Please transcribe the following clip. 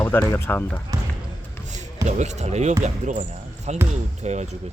나보다 레이업 잘한다. 야, 왜 이렇게 다 레이업이 안 들어가냐? 상규부터 해가지고.